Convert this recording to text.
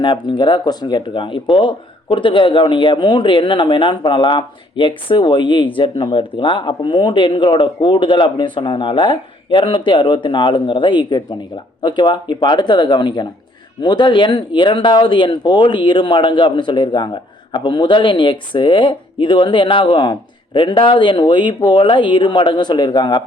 அப்படிங்கிற கொஸ்டின் கேட்டிருக்காங்க. இப்போது கொடுத்துருக்க கவனிங்க, மூன்று எண்ணை நம்ம என்னென்னு பண்ணலாம், x, Y, Z நம்ம எடுத்துக்கலாம். அப்போ மூன்று எண்களோட கூடுதல் அப்படின்னு சொன்னதுனால 264ங்கிறத ஈக்குவேட் பண்ணிக்கலாம். ஓகேவா? இப்போ அடுத்ததை கவனிக்கணும். முதல் எண் இரண்டாவது எண் போல் இரு மடங்கு அப்படின்னு சொல்லியிருக்காங்க. அப்போ முதல் எண் எக்ஸு, இது வந்து என்னாகும், ரெண்டாவது எண் ஒய் போல் இரு மடங்கு சொல்லியிருக்காங்க. அப்போ